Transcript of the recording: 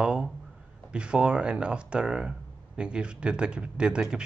Before and after the decryption.